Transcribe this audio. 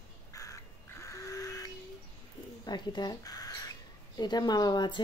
পাখিটা, এটা মা বাবা আছে।